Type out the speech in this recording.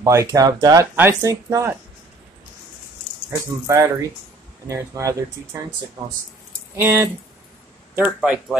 Bike have that? I think not. There's my battery, and there's my other two turn signals. And dirt bike light.